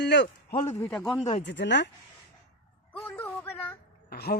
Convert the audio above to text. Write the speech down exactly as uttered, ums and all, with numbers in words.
হলুদ ভিটা গন্ধ হয়েছে না? গন্ধ হবে না। হবে।